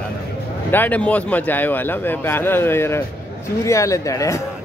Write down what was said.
ڈاڈے موسم چ آئے والا، میں پیا آہنا یار، چوریاں والے دیہاڑے۔